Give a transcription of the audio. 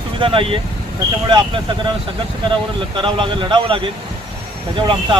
सुविधा नाही आहे. त्याच्यामुळे आपल्या सगळ्यांना संघर्ष करावं लागेल, लढावं लागेल. त्याच्यामुळे आमचा.